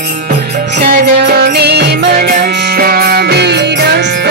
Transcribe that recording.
Sada me manasya.